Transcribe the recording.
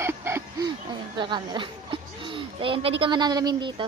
Ayun, pala camera. So, ayan, pwede ka manalamin dito.